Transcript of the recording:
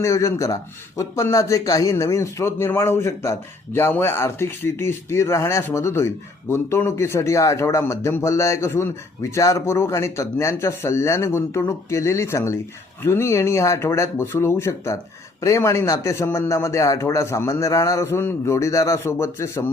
नियोजन करा. उत्पन्नाचे काही नवीन स्रोत निर्माण होऊ शकतात, ज्यामुळे आर्थिक स्थिती स्थिर राहण्यास मदत होईल. गुंतवणुकीसाठी हा आठवडा मध्यम फलदायक असून विचारपूर्वक आणि तज्ज्ञांच्या सल्ल्याने गुंतवणूक केलेली चांगली. जुनी येणी ह्या आठवड्यात वसूल होऊ शकतात. प्रेम आणि नातेसंबंधामध्ये हा आठवडा सामान्य राहणार असून जोडीदारासोबतचे संबंध.